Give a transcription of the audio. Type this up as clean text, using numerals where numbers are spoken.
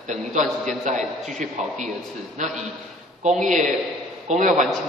等一段时间再继续跑第二次。那以工业环境。